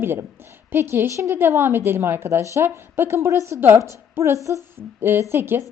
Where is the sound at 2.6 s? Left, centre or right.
Right.